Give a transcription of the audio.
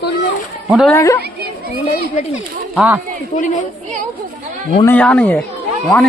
હું તો यहाँ? हाँ, वो नहीं, यहाँ नहीं है, वहाँ नहीं।